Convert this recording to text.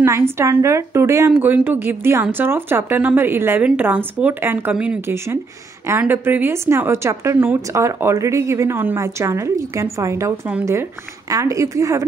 9th standard. Today I am going to give the answer of chapter number 11, Transport and Communication. And the previous chapter notes are already given on my channel. You can find out from there. And if you haven't